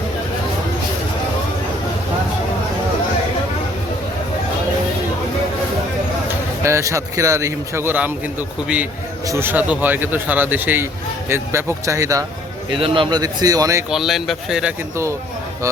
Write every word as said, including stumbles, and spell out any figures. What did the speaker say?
সাতক্ষীরার হিমসাগর আম কিন্তু খুবই সুস্বাদু হয়, কিন্তু সারা দেশেই এর ব্যাপক চাহিদা। এই জন্য আমরা দেখছি অনেক অনলাইন ব্যবসায়ীরা কিন্তু।